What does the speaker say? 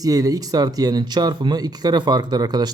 Y ile x artı y'nin çarpımı iki kare farkıdır arkadaşlar.